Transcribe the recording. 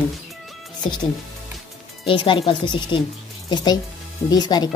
16, a square equals to 16। त्यस्तै be square.